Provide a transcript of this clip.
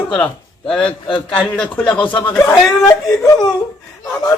করো, কাহিনীটা খুলে কও আমার কাছে। কাহিনীটা কি কমু, আমার।